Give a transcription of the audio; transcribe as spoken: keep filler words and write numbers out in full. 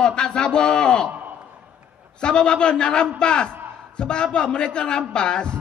Tak sabar. Sebab apa? Nak rampas. Sebab apa? Mereka rampas.